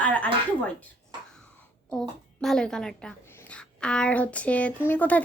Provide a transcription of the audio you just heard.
আর আরেকটু হোয়াইট। ও, ভালোই কালারটা। আর হচ্ছে তুমি কোথায়?